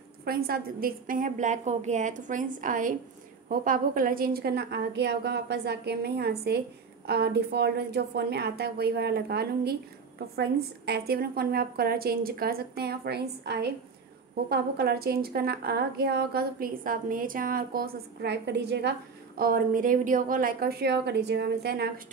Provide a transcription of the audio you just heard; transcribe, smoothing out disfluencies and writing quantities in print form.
Friends आप देखते हैं ब्लैक हो गया है। तो friends I hope आपको कलर चेंज करना आ गया होगा। वापस आके मैं यहाँ से डिफ़ॉल्ट जो फ़ोन में आता है वही वाला लगा लूँगी। तो फ्रेंड्स ऐसे अपने फ़ोन में आप कलर चेंज कर सकते हैं। Friends I hope आपको कलर चेंज करना आ गया होगा। तो प्लीज़ आप मेरे चैनल को सब्सक्राइब कर दीजिएगा और मेरे वीडियो को लाइक और शेयर कर दीजिएगा। मिलते हैं नेक्स्ट।